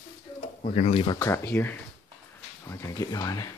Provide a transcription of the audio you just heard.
We're going to leave our crap here. We're going to get going.